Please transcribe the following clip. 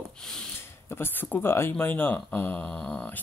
やっぱりそこが曖昧な。